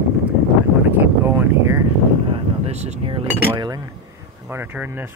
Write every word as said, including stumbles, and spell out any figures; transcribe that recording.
I'm gonna keep going here. Uh, now this is nearly boiling. I'm gonna turn this